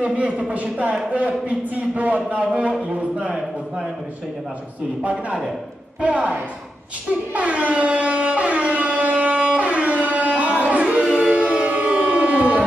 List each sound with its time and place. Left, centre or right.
0.0 s a man's voice: right
5.0 s a man's voice: right
7.3 s siren: right
11.1 s music: right